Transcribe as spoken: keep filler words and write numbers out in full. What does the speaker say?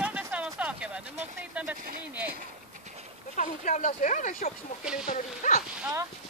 Det är samma sak, Ebba. Du måste hitta en bättre linje in. Vad fan, hon kravlar sig över tjocksmocken utan att riva. Ja.